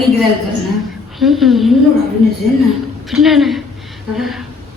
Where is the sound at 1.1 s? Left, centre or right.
Centre.